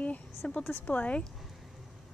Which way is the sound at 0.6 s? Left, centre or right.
Left.